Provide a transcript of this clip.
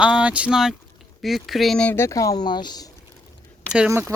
Aa Çınar, büyük küreğin evde kalmış. Tırmık.